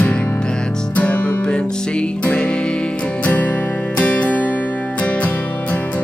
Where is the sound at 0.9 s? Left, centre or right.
Left.